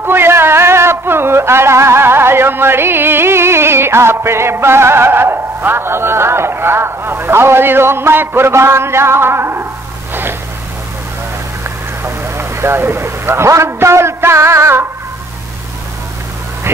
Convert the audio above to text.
کوئی آپ اڑایوم ڑی آپے بار۔ آؤ عزیزو، میں قربان جاواں۔ ہݨ دولتاں